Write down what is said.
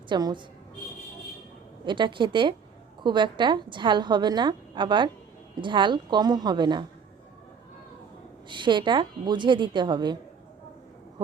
চামচ। এটা খেতে খুব একটা ঝাল হবে না, আবার ঝাল কমও হবে না, সেটা বুঝে দিতে হবে।